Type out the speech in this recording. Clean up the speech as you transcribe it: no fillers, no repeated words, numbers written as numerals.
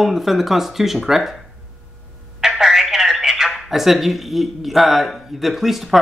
And defend the Constitution, correct? I'm sorry, I can't understand you. I said the police department.